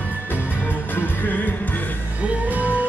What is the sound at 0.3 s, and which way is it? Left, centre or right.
Music, left.